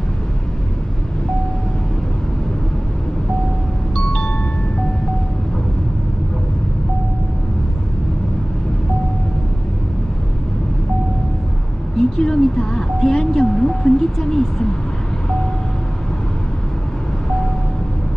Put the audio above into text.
2km 앞 대안경로 분기점이 있습니다.